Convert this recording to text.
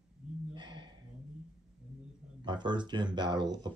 My first gym battle.